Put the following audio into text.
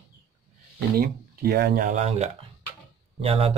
Ini dia nyala nggak? Nyala.